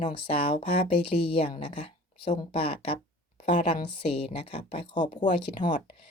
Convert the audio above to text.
น้องสาวพาไปเลี้ยงนะคะ ส่งป้ากลับฝรั่งเศสนะคะ ไปครอบครัวคิดฮอด